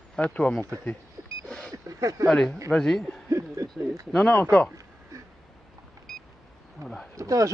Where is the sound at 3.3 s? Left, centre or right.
Right.